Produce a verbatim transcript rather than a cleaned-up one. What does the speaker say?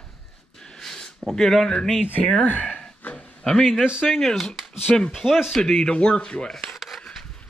We'll get underneath here. I mean, this thing is simplicity to work with.